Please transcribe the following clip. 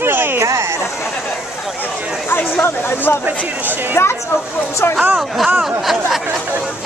Really good. I love it. I love it. That's oh, sorry. Oh.